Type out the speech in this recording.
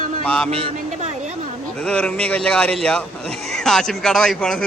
മാമി. ഇത് തെറുമി വലിയ കാര്യമില്ല, ആശിംകാടെ വൈഫാണ്.